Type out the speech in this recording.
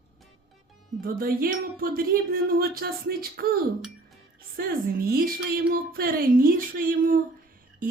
Додаємо подрібненого часничку. Все змішуємо, перемішуємо.